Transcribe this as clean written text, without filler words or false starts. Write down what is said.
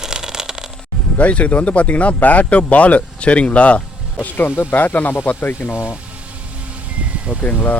Guys, இது வந்து பார்த்தீங்கன்னா பேட்டு பாலு, சரிங்களா? ஃபஸ்ட்டு வந்து பேட்டில் நம்ம பற்ற வைக்கணும், ஓகேங்களா?